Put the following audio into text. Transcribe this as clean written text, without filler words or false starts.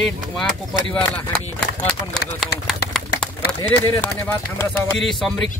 उहाँको परिवारलाई हामी अर्पण गर्दछौँ र धेरै धेरै धन्यवाद हाम्रा सभापति समृद्ध।